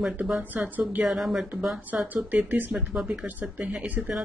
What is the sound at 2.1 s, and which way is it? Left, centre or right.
Speech, right.